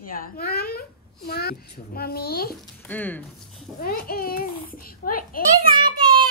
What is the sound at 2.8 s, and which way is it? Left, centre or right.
Speech, centre.